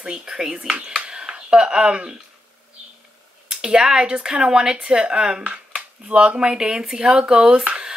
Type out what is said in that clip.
Crazy. But yeah, I just kind of wanted to vlog my day and see how it goes.